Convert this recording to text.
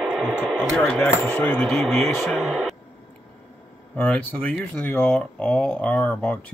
I'll be right back to show you the deviation. All right, so they usually all are about